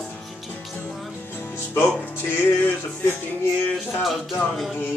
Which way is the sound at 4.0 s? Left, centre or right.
Centre.